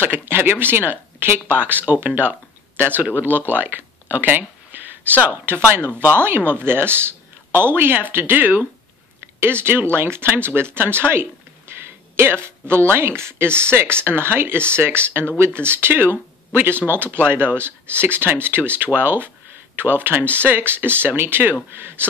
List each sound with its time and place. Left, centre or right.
0.0 s speech: right
9.4 s speech: right